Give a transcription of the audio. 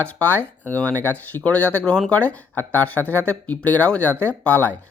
পায়, মানে গাছের শিকড়ও যাতে গ্রহণ করে, আর তার সাথে সাথে পিঁপড়েরাও যাতে পালায়।